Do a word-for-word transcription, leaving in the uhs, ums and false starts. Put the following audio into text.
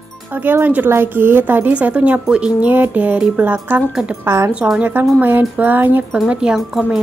Oke, lanjut lagi. Tadi saya tuh nyapuinnya dari belakang ke depan, soalnya kan lumayan banyak banget yang komen.